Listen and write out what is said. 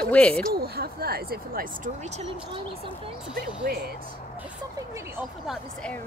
Weird. School have that? Is it for like storytelling time or something? It's a bit weird. There's something really off about this area.